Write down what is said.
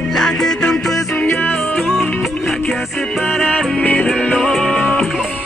La que tanto he soñado, tú, la que hace parar mi reloj.